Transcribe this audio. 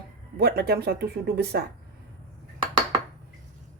Buat macam satu sudu besar.